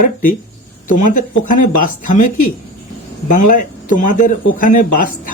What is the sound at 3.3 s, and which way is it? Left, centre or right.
Speech, left.